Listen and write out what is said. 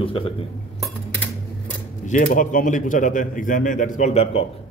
Use कर सकते हैं। ये बहुत कॉमनली पूछा जाता है एग्जाम में, that is called Babcock.